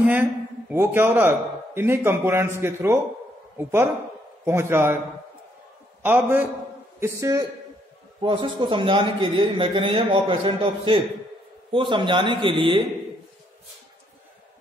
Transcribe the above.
है वो क्या हो रहा है, इन्हीं कंपोनेंट्स के थ्रू ऊपर पहुंच रहा है। अब इससे प्रोसेस को समझाने के लिए, mechanism of ascent of sap को समझाने के लिए।